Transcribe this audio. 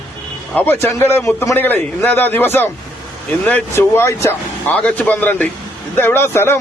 അപ്പൊ ചെങ്കള് മുത്തുമണികളെ, ഇന്നേതാ ദിവസം? ഇന്ന് ചൊവ്വാഴ്ച, ആഗസ്റ്റ് 12. ഇത് എവിടാ സ്ഥലം?